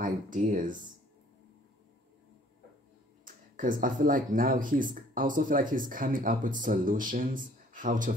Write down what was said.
Ideas. Because I feel like now I also feel like he's coming up with solutions how to